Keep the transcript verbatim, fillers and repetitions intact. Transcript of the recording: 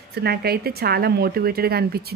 So నాకైతే చాలా మోటివేటెడ్గా అనిపించింది.